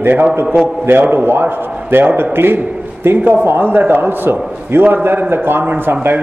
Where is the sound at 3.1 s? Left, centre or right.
Right.